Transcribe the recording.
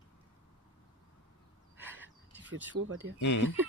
Die fühlt sich wohl bei dir. Mhm.